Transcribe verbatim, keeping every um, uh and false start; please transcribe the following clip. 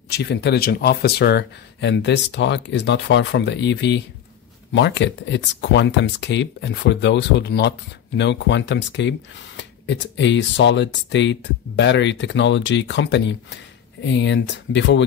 Chief Intelligence Officer, and this talk is not far from the E V market. It's QuantumScape, and for those who do not know QuantumScape, it's a solid-state battery technology company. And before we